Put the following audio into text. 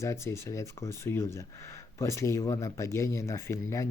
Советского Союза после его нападения на Финляндию.